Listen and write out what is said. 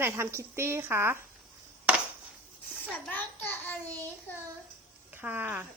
ไหนทำคิตตี้คะ สำหรับอันนี้คือ ค่ะ